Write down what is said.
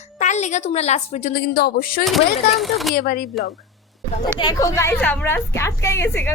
তার লেগা তোমরা লাস্ট পর্যন্ত কিন্তু অবশ্যই। Welcome to বিয়ে বাড়ি ব্লগ। দেখো গাইস, আমরা আজকে আটকাই গেছি।